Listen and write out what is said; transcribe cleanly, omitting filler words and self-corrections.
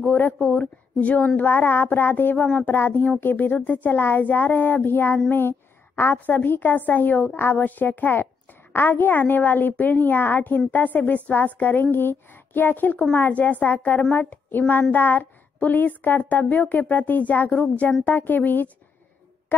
Gorakhpur zone द्वारा अपराध एवं अपराधियों के विरुद्ध चलाए जा रहे अभियान में आप सभी का सहयोग आवश्यक है। आगे आने वाली पीढ़ियां अठिनता से विश्वास करेंगी कि अखिल कुमार जैसा कर्मठ, ईमानदार, पुलिस कर्तव्यों के प्रति जागरूक जनता के बीच।